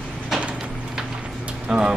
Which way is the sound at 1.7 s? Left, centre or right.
Centre.